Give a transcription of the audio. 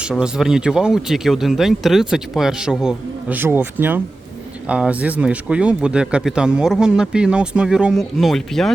Зверніть увагу, тільки один день, 31 жовтня, зі знижкою буде Капітан Морган напій на основі рому 0,5.